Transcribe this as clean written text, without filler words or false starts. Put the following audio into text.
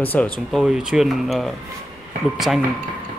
Cơ sở chúng tôi chuyên đục tranh.